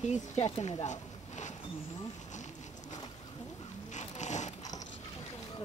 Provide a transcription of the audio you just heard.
He's checking it out.